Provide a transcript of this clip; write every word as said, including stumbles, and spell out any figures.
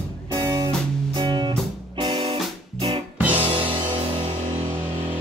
(no speech)